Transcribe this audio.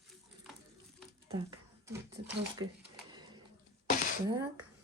Так, це трошки. Так.